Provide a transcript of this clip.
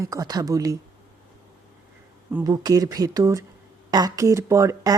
কথা বলি। বুকের ভেতর একের পর।